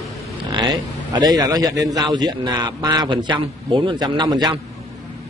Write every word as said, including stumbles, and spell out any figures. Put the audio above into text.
Đấy, ở đây là nó hiện lên giao diện là ba phần trăm, bốn phần trăm, năm phần trăm.